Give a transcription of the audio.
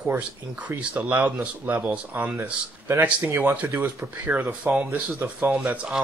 Course, increase the loudness levels on this. The next thing you want to do is prepare the foam. This is the foam that's on.